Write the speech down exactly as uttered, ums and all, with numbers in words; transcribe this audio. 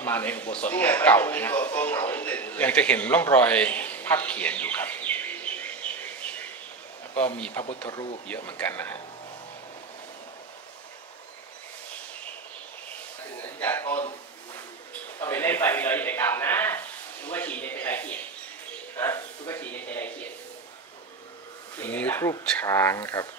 มาในอุโบสถเก่านะฮะ ยังจะเห็นร่องรอยภาพเขียนอยู่ครับ แล้วก็มีพระพุทธรูปเยอะเหมือนกันนะฮะ ถึงอยุธยาต้น ต้องไปเล่นไปมีรอยกิจกรรมนะรู้ว่าฉี่ในเป็นไรเขียน นะ รู้ว่าฉี่ในเป็นไรเขียน มีรูปช้างครับ